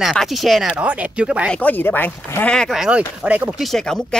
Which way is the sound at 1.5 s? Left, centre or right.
Left.